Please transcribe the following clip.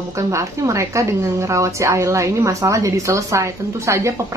Bukan berarti mereka dengan ngerawat si Ayla ini masalah jadi selesai. Tentu saja.